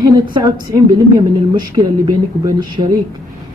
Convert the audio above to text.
هنا 99% من المشكلة اللي بينك وبين الشريك.